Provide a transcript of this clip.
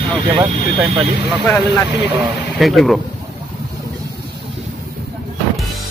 কেতিয়াবা free time পালি। Log pai hale nice to meet you. Thank you, bro.